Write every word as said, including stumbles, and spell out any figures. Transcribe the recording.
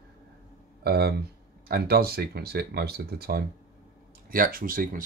um, and does sequence it most of the time. The actual sequence.